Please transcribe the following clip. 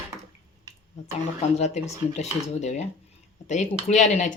चांगलं 15 ते 20 मिनटं शिजवू देऊया. आता एक उकळी आली नाही.